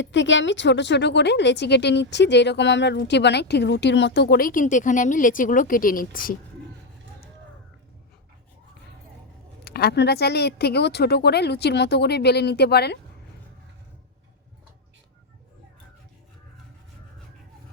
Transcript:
এর থেকে আমি ছোট ছোট করে লেচি কেটে নিচ্ছি, যেরকম আমরা রুটি বানাই ঠিক রুটির মতো করেই কিন্তু এখানে আমি লেচিগুলো কেটে নিচ্ছি। আপনারা চাইলে এর থেকেও ছোট করে লুচির মতো করে বেলে নিতে পারেন।